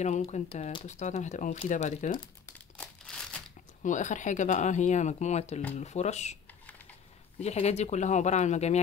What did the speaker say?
ممكن تستخدم، هتبقى مفيدة بعد كده. واخر حاجة بقى هي مجموعة الفرش. دي الحاجات دي كلها عبارة عن مجاميع.